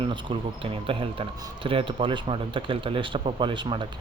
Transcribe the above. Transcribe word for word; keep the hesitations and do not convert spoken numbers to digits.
ನಾನು ಸ್ಕೂಲ್ಗೆ ಹೋಗ್ತೀನಿ ಅಂತ ಹೇಳ್ತಾನೆ. ಸರಿ ಆಯಿತು, ಪಾಲಿಷ್ ಮಾಡು ಅಂತ ಕೇಳ್ತಾಳೆ. ಎಷ್ಟಪ್ಪ ಪಾಲಿಷ್ ಮಾಡೋಕ್ಕೆ?